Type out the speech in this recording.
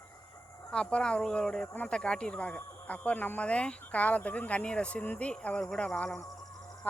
அப்புறம் அவர்களுடைய குணத்தை காட்டிடுவாங்க. அப்போ நம்ம தான் காலத்துக்கும் கண்ணீரை சிந்தி அவர் கூட வாழணும்.